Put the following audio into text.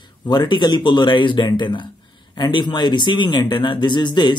Vertically polarized antenna. And if my receiving antenna, this is this.